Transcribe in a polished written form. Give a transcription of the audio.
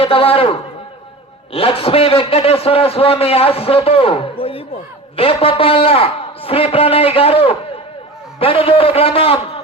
వారు లక్ష్మీ వెంకటేశ్వర స్వామి ఆశీస్సులతో వేపపాళ్ళ శ్రీ ప్రణయ్ గారు, బెడదూరు గ్రామం,